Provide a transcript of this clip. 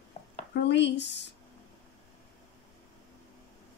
Release.